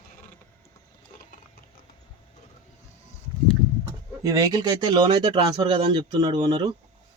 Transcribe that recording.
ఈ వెహికల్కి అయితే లోన్ అయితే ట్రాన్స్ఫర్ కదని చెప్తున్నాడు ఓనరు.